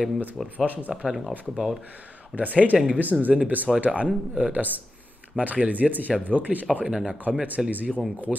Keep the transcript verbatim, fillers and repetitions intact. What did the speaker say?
Es wurden Forschungsabteilungen aufgebaut. Und das hält ja in gewissem Sinne bis heute an. Das materialisiert sich ja wirklich auch in einer Kommerzialisierung großer